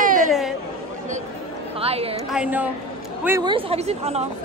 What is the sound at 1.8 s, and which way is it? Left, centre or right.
Speech, centre.